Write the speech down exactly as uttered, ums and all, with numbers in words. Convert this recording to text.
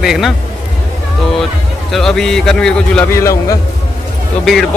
देखना। तो चलो अभी करणवीर को झूला भी झुलाऊंगा। तो भीड़।